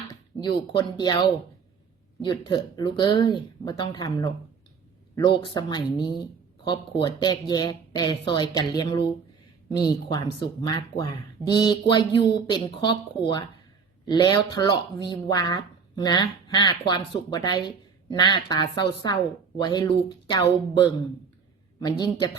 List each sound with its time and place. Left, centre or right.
0.8 s speech: centre